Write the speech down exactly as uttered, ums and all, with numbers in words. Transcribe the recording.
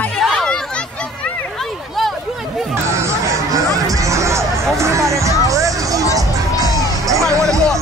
You might want to go up.